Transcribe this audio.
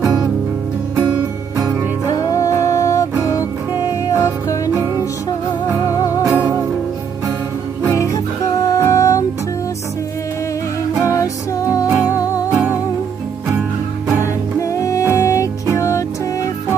With a bouquet of carnation, we have come to sing our song and make your day.